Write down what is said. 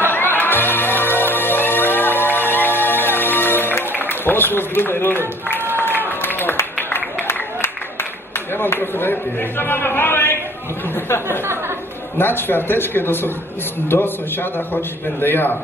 Poszło z grubej rury. Ja mam trochę lepiej. Na ćwiarteczkę do sąsiada chodzić będę ja.